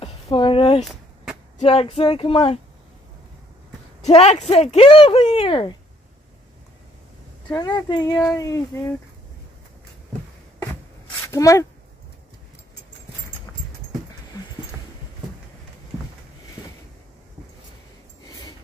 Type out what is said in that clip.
For this. Jackson, come on. Jackson, get over here! Turn not to yell at you, dude. Come on.